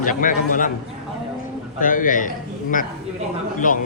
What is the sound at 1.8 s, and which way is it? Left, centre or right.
Speech, left.